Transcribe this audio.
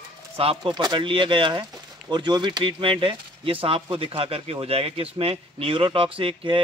सांप को पकड़ लिया गया है और जो भी ट्रीटमेंट है ये सांप को दिखा करके हो जाएगा कि इसमें न्यूरोटॉक्सिक है